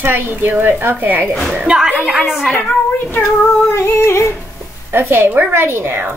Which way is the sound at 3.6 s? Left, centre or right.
Left.